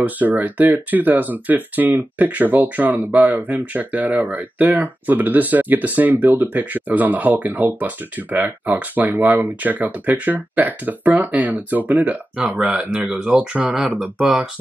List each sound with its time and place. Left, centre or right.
0.0 s speech: centre